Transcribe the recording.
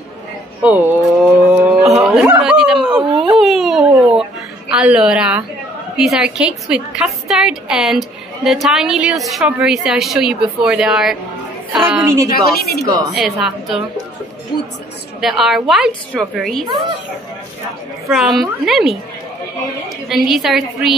Oh. Oh. Allora, these are cakes with custard and the tiny little strawberries that I showed you before. They are Fragoline di bosco. Esatto. They are wild strawberries from Nemi. And these are three.